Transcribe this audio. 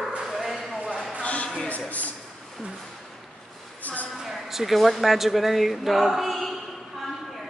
Good boy. Come here. Jesus. Come here. She can work magic with any dog. Moby, come here.